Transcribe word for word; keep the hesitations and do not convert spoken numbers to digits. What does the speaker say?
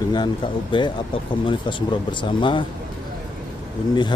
Dengan K U B atau Komunitas Umroh Bersama. Ini.